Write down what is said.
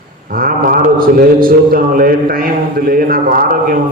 మారొచ్చులే, చూద్దాంలే, టైం ఉందిలే, నాకు ఆరోగ్యం.